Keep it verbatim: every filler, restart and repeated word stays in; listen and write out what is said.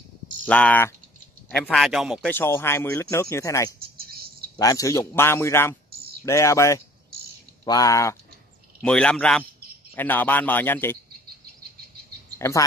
Là em pha cho một cái xô hai mươi lít nước như thế này, là em sử dụng ba mươi gam đê a bê và mười lăm gam en ba em nha anh chị. Em pha.